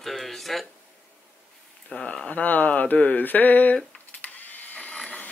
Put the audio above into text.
둘, 셋. 자, 하나, 둘, 셋.